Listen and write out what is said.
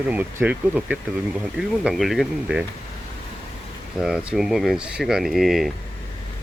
뭐 잴 것도 없겠다. 뭐 한 1분도 안 걸리겠는데. 자, 지금 보면 시간이.